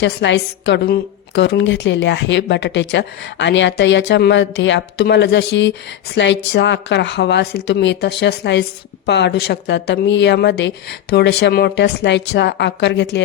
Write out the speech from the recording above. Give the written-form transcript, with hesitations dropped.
Slice करून घेतलेले आहे बटाट्याच्या. आणि आता याच्यामध्ये तुम्हाला जशी स्लाइसचा आकार हवा असेल तुम्ही तशा स्लाइस पाडू शकता. तर मी यामध्ये थोड्याशा मोठ्या स्लाइसचा आकार घेतले.